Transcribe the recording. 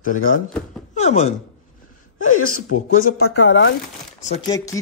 Tá ligado? Ah, mano. É isso, pô. Coisa pra caralho. Isso aqui é kit.